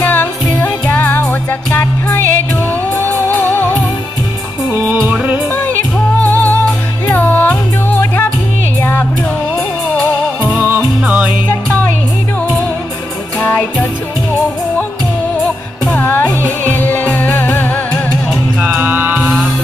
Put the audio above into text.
นางเสือดาวจะกัดให้ดู คู่หรือ ไม่คู ลองดูถ้าพี่อยากรู้ หอมหน่อย จะต่อยให้ดู ผู้ชายเจ้าชู้หัวงูไปเลย ขอบคุณครับ